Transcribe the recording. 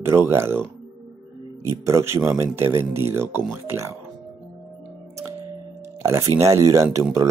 Drogado y próximamente vendido como esclavo. A la final y durante un